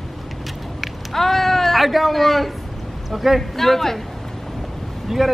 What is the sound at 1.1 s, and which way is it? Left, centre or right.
Speech, centre.